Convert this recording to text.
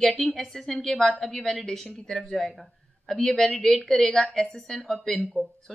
Getting SSN के बाद अब ये वैलिडेशन की तरफ जाएगा। अब ये वैलिडेट करेगा SSN और पिन को।